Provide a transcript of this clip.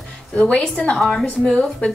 So the waist and the arms move, but